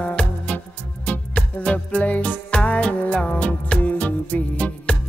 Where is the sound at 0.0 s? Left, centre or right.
Left.